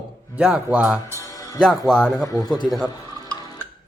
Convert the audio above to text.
ยากกว่า ยากกว่านะครับโอ้โทษทีนะครับ